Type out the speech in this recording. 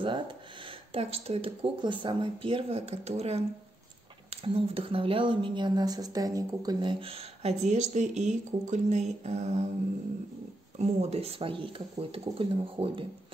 Так что эта кукла самая первая, которая, ну, вдохновляла меня на создание кукольной одежды и кукольной моды своей какой-то, кукольного хобби.